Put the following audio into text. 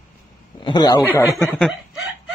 अरे अवकाड.